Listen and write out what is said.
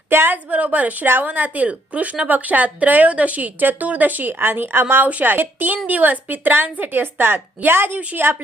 त्याचबरोबर श्रावणातील कृष्ण पक्षात त्रयोदशी, चतुर्दशी आणि अमावस्या हे 3 दिवस पितरांसाठी असतात. या दिवशी आपल्या